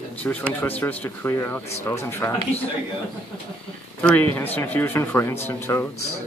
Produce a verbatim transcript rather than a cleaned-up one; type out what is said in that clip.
Two Twin Twisters to clear out spells and traps. Three Instant Fusion for instant toads.